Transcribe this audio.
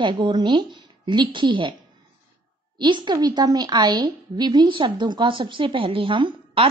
टैगोर ने लिखी है। इस कविता में आए विभिन्न शब्दों का सबसे पहले हम अर्थ।